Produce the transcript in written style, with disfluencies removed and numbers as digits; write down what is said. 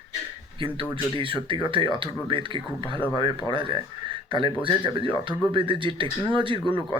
কিন্তু যদি সত্যি কথাই অথর্ববেদকে খুব ভালোভাবে পড়া যায়, তাহলে বোঝা যাবে যে অথর্ববেদের যে টেকনোলজিগুলো।